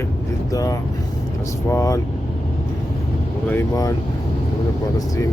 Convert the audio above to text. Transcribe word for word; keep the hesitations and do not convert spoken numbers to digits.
Jeddah, അസ്ഫാൻ, ഖുറൈമാൻ, അങ്ങനെ Palestine.